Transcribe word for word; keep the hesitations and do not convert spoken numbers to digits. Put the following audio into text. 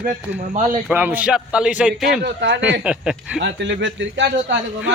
From Shot Talisay team. Ah, Tilibet, delikado tani.